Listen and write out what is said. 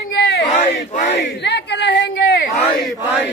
पाई पाई लेके रहेंगे। पाई पाई।